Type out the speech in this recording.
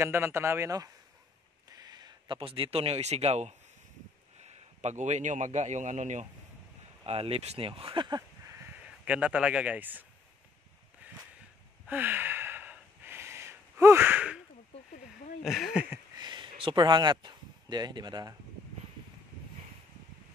Ganda ng tanawin, no? Tapos dito niyo isigaw. Pag uwi niyo, maga yung ano niyo, lips niyo. Ganda talaga, guys. Whew. Super hangat. Di ay, di mada.